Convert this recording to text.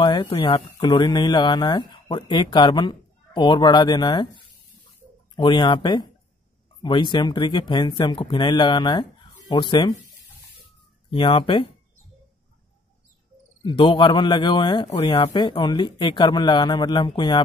है तो यहाँ पे क्लोरीन नहीं लगाना है और एक कार्बन और बढ़ा देना है। और यहाँ पे वही सेम ट्रिक है, फैन से हमको फिनाइल लगाना है और सेम यहाँ पे दो कार्बन लगे हुए हैं और यहाँ पे ओनली एक कार्बन लगाना है, मतलब हमको यहाँ।